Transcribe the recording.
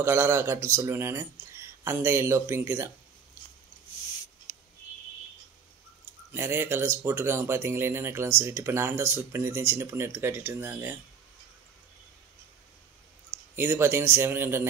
கலராக காட்டுன்னு சொல்லுவேன் நான். அந்த எல்லோ பிங்க்கு தான். நிறைய கலர்ஸ் போட்டிருக்காங்க பார்த்தீங்களா, என்னென்ன கலர்ஸ் சொல்லிட்டு. இப்போ நான் தான் சூட் பண்ணியிருந்தேன், சின்ன பொண்ணு எடுத்து காட்டிகிட்டு இருந்தாங்க. இது பார்த்தீங்கன்னா 700.